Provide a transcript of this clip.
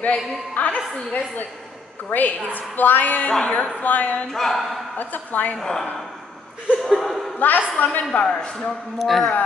But honestly, you guys look great. He's flying, you're flying. Lots of flying going on. Last lemon bars, no more.